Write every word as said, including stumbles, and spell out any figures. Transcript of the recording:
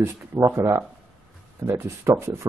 Just lock it up, and that just stops it from.